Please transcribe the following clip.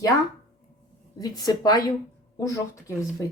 Я відсипаю у жовтки взбиті.